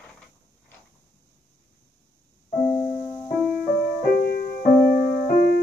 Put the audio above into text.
(no speech)